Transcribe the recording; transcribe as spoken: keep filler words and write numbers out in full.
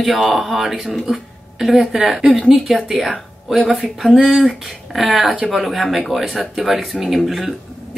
Jag har liksom upp, eller vad heter det, utnyttjat det. Och jag bara fick panik eh, att jag bara låg hemma igår. Så att det var liksom ingen.